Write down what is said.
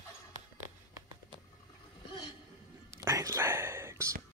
And his legs.